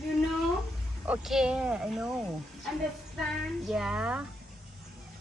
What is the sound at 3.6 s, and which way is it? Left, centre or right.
Speech, centre.